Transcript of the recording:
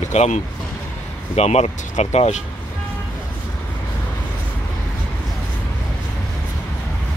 الكرم، قامرت، قرطاج.